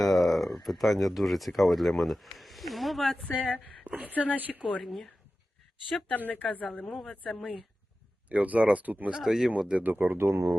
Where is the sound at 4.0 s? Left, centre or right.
Right.